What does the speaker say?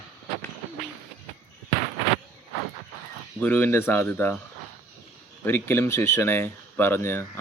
ഗുരുവിന്റെ സാധ്യത ഒരിക്കലും ശിഷ്യനെ പറഞ്ഞ്.